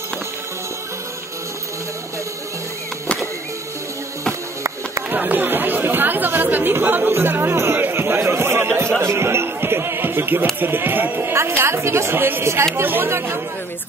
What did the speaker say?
Die Frage ist, ob er das beim Mikro haben. Ach klar, das kriegen wir schon hin. Ich schreibe dir Montag noch.